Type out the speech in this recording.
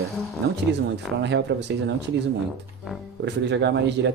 Não utilizo muito, falando a real pra vocês, eu não utilizo muito. Eu prefiro jogar mais direto.